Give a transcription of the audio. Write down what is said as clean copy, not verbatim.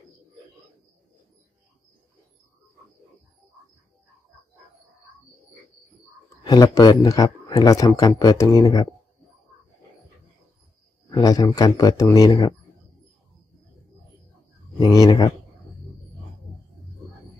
ให้เราเปิดนะครับให้เราทำการเปิดตรงนี้นะครับ ให้เราทำการเปิดตรงนี้นะครับ อย่างนี้นะครับ